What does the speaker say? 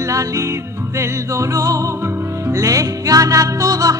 La lid del dolor les gana todas.